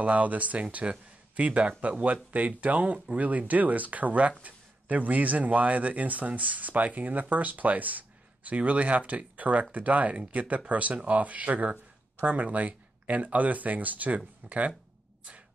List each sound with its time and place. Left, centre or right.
0.0 s speech: right